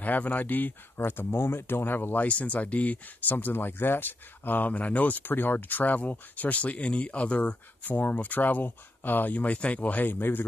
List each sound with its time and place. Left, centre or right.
0.0 s speech: left
2.2 s speech: left
5.2 s speech: left
7.8 s speech: left